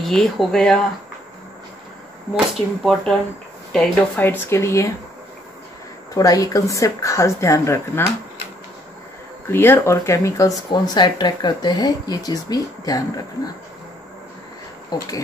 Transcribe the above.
ये हो गया most important pteridophytes के लिए। थोड़ा ये कंसेप्ट खास ध्यान रखना, क्लियर। और केमिकल्स कौन सा अट्रैक्ट करते हैं ये चीज भी ध्यान रखना, ओके।